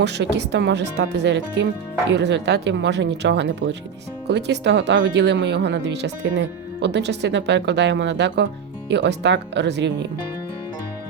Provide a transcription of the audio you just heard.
Що тісто може стати зарідким і в результаті може нічого не получитися. Коли тісто готове, ділимо його на дві частини. Одну частину перекладаємо на деко і ось так розрівнюємо.